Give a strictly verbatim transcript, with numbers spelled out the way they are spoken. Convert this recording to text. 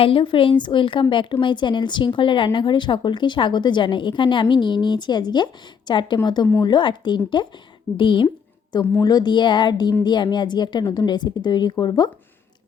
Hello friends, welcome back to my channel Shrinkhala রান্নাঘরে সকলকে স্বাগত জানাই। এখানে আমি নিয়ে নিয়েছি আজকে চারটে মতো মূলো আর তিনটে ডিম। তো মূলো দিয়ে আর ডিম দিয়ে আমি আজকে একটা নতুন রেসিপি তৈরি করব।